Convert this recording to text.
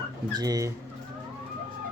যে।